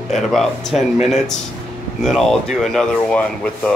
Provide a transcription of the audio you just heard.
at about 10 minutes, and then I'll do another one with the